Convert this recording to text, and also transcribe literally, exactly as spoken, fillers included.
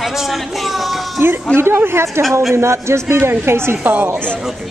You, you don't have to hold him up. Just be there in case he falls. Okay, okay.